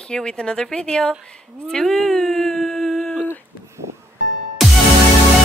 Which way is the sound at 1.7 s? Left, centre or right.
Centre.